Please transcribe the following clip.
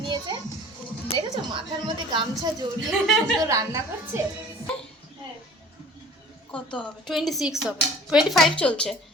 নিয়েছে, দেখেছো মাথার মধ্যে গামছা জড়িয়ে কি সুন্দর রান্না করছে। কত হবে? 26 হবে, 25 চলছে।